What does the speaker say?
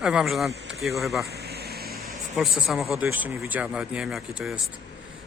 Powiem wam, że takiego chyba w Polsce samochodu jeszcze nie widziałem, nawet nie wiem, jaki to jest.